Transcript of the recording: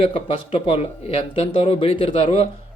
First of all ಎಂತೆಂಥವ್ರು ಬೆಳಿತಿರ್ತಾರೋ.